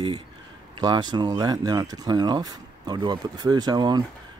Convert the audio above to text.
The glass and all that, and then I have to clean it off, or do I put the Fusso on?